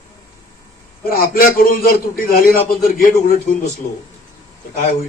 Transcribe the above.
तर आपल्याकडून जर त्रुटी झाली ना, आपण जर गेट उघडं ठेवून बसलो तर काय होईल?